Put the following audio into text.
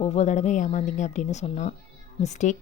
ஒவ்வொரு தடவை ஏமாந்தீங்க அப்படின்னு சொன்னால் மிஸ்டேக்.